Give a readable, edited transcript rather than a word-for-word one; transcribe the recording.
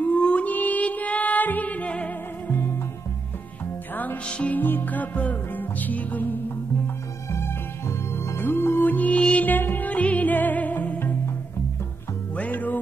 눈이 내리네 당신이 가버린 지금 눈이 내리네. 외로운.